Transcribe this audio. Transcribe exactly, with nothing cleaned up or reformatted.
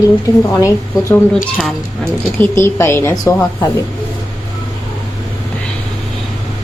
জিনিসটা কিন্তু অনেক প্রচণ্ড ঝাল, আমি তো খেতেই পারি না, সোহা খাবে।